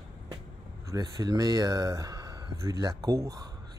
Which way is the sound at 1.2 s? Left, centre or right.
Right.